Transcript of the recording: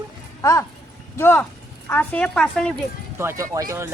હા, જો આ છે પાછળની બ્રેક. તો.